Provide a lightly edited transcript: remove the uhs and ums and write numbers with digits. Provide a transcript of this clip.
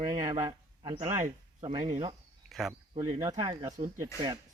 ง่ายๆว่าอันตรายสมัยนี้เนาะ ครับ ตัวเลขแนวทางกับ078